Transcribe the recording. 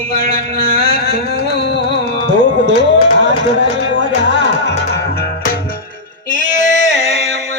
ધૂપ ધૂપ. હા, ચોટાજી મોજ, હા. એમ.